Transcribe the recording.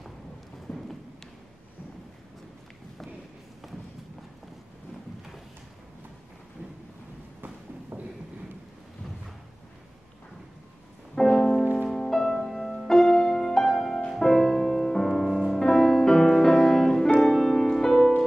(no speech)